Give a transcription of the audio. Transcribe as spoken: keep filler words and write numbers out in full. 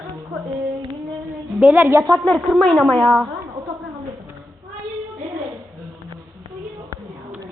Ko- e, yünlerini Beyler, yatakları kırmayın ama ya. Tamam mı? O toprağı alıyor. Hayır, yok. Evet.